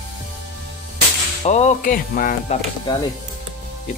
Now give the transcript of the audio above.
Oke, mantap sekali.